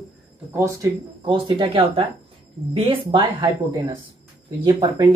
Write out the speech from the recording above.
तो cos theta क्या होता है, base by hypotenuse. तो ये